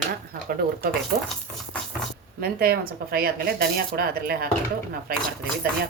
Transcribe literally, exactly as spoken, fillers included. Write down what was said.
ಹಾಕ್ಕೊಂಡು ಹುರ್ಕೋಬೇಕು. ಮೆಂತೆ ಒಂದು ಸ್ವಲ್ಪ ಫ್ರೈ ಆದಮೇಲೆ ಧನಿಯಾ ಕೂಡ ಅದರಲ್ಲೇ ಹಾಕ್ಬಿಟ್ಟು ನಾವು ಫ್ರೈ ಮಾಡ್ತಿದ್ದೀವಿ. ಧನಿಯಾ.